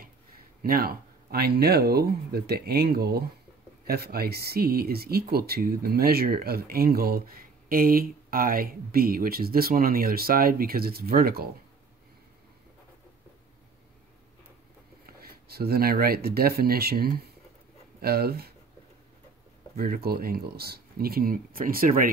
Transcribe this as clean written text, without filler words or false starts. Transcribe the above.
Now, I know that the angle FIC is equal to the measure of angle AIB, which is this one on the other side because it's vertical. So then I write the definition of vertical angles. And you can, instead of writing